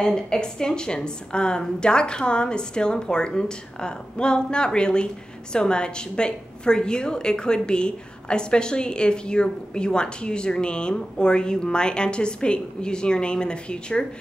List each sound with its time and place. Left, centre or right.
0.0 s a woman's voice: centre